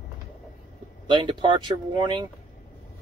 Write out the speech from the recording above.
Lane departure warning.